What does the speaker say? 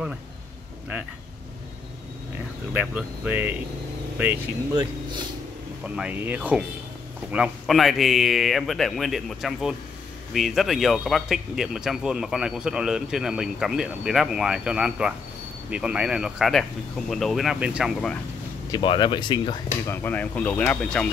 Này. Đấy. Đấy, cực đẹp luôn, VXP90, một con máy khủng long. Con này thì em vẫn để nguyên điện 100V vì rất là nhiều các bác thích điện 100V mà con này công suất nó lớn cho nên là mình cắm điện biến áp ở ngoài cho nó an toàn. Vì con máy này nó khá đẹp, mình không muốn đấu biến áp bên trong các bạn ạ, chỉ bỏ ra vệ sinh thôi, nhưng còn con này em không đấu biến áp bên trong.